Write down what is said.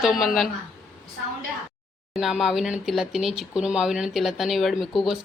ತೊಗೊಂಬಂದನ್. ನಾ ಮಾವಿನ ಹಣ್ಣು ತಿಲ್ಲತ್ತೀನಿ, ಚಿಕ್ಕುನು ಮಾವಿನ ಹಣ್ಣು ತಿಲ್ಲತ್ತಾನೆ. ಇವೆರಡು ಮಿಕ್ಕುಗೋಸ್ಕರ.